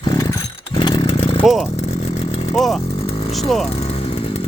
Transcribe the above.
О! О! Пішло.